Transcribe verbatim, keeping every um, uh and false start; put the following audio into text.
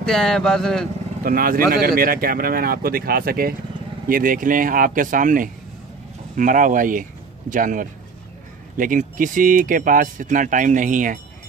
हैं बस। तो नाजरीन, अगर मेरा कैमरामैन आपको दिखा सके, ये देख लें, आपके सामने मरा हुआ ये जानवर, लेकिन किसी के पास इतना टाइम नहीं है।